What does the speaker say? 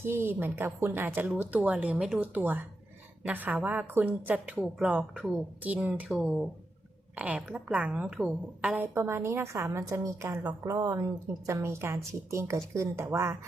ที่เหมือนกับคุณอาจจะรู้ตัวหรือไม่รู้ตัว นะคะ ว่าคุณจะถูกหลอกถูกกินถูก แอบลับหลังถูกอะไรประมาณนี้นะคะ มันจะมีการหลอกล่อมันจะมีการ cheating เกิดขึ้น แต่ว่า